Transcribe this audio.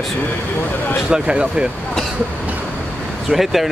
Which is located up here. So we'll head there in